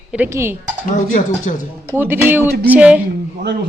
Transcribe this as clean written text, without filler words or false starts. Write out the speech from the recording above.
এটা কি? হ্যাঁ, উচ্ছে আছে, উচ্ছে আছে। কুদরি উচ্ছে। অনেক।